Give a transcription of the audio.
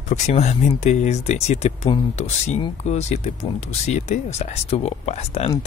Aproximadamente es de 7.5, 7.7, o sea, estuvo bastante.